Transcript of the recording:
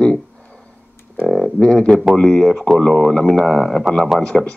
Δεν είναι και πολύ εύκολο να μην επαναλαμβάνεις κάποιες.